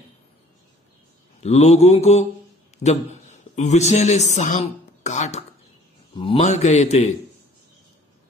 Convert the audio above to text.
लोगों को जब विषैले सांप काट मर गए थे।